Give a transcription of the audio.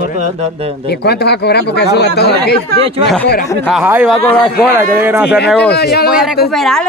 ¿Y cuánto va a cobrar? Porque suba todo aquí. Ajá, y va a cobrar cola, que no hacer negocio. Voy a recuperarlo.